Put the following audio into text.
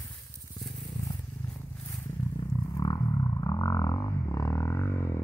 (no speech)